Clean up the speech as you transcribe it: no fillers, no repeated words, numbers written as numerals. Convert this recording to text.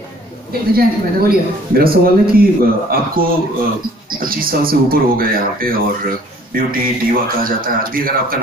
The gentleman. बोलिए। मेरा सवाल है कि आपको 25 साल से ऊपर हो गए यहाँ पे और ब्यूटी डीवा कहा जाता है। आज भी अगर आपका।